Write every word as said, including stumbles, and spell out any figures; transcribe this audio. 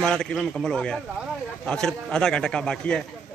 हमारा तकरीबन मुकम्मल हो गया है, अब सिर्फ आधा घंटा का बाकी है।